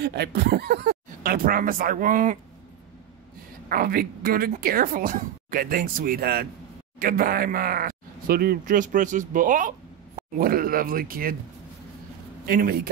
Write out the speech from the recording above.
I promise I won't. I'll be good and careful. Okay, thanks, sweetheart. Goodbye, Ma. So do you just press this button? Oh! What a lovely kid. Anyway,